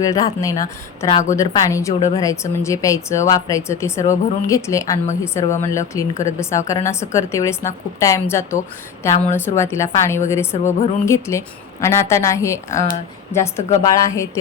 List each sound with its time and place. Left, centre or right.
0.0 s a woman's voice: centre
1.1 s speech: left
1.4 s a woman's voice: centre
12.7 s speech: left
13.7 s a woman's voice: centre